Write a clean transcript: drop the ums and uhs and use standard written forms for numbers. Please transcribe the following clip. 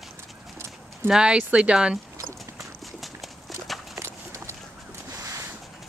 Nicely done.